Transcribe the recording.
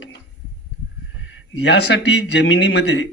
यासाठी जमिनीमध्ये.